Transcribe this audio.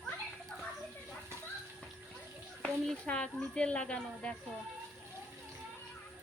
কমলি শাক নিজের লাগানো, দেখো।